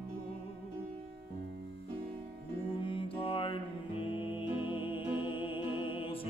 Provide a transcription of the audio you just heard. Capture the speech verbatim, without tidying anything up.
Und ein Moos.